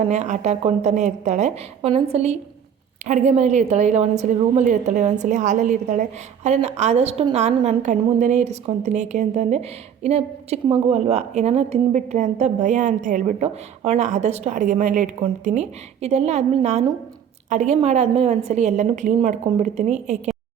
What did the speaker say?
ಆಟ ಆಡ್ಕೊತಾನೆ ಇರ್ತಾಳೆ. ಒಂದೊಂದ್ಸಲ ಅಡುಗೆ ಮನೇಲಿ ಇರ್ತಾಳೆ, ಇಲ್ಲ ಒಂದೊಂದ್ಸಲ ರೂಮಲ್ಲಿ ಇರ್ತಾಳೆ, ಒಂದೊಂದ್ಸಲ ಹಾಲಲ್ಲಿ ಇರ್ತಾಳೆ. ಆದರೆ ಆದಷ್ಟು ನಾನು ನನ್ನ ಕಣ್ಮುಂದೆಯೇ ಇರಿಸ್ಕೊತೀನಿ. ಏಕೆ ಅಂತಂದರೆ ಇನ್ನು ಚಿಕ್ಕ ಮಗು ಅಲ್ವಾ, ಏನಾನ ತಿಂದುಬಿಟ್ರೆ ಅಂತ ಭಯ ಅಂತ ಹೇಳಿಬಿಟ್ಟು ಅವಳನ್ನ ಆದಷ್ಟು ಅಡುಗೆ ಮನೇಲೇ ಇಟ್ಕೊತೀನಿ. ಇದೆಲ್ಲ ಆದಮೇಲೆ ನಾನು ಅಡುಗೆ ಮಾಡಾದಮೇಲೆ ಒಂದ್ಸಲ ಎಲ್ಲನೂ ಕ್ಲೀನ್ ಮಾಡ್ಕೊಂಬಿಡ್ತೀನಿ. ಏಕೆ.